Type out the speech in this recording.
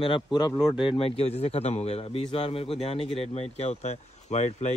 मेरा पूरा plot red might की वजह से ख़त्म हो गया था। अभी इस बार मेरे को ध्यान है कि रेड माइट क्या होता है, वाइट फ्लाई।